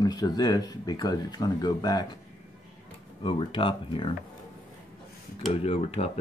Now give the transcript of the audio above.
To this, because it's going to go back over top of here. It goes over top.